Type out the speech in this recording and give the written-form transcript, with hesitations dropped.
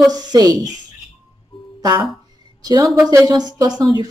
Vocês, tá? Tirando vocês de uma situação de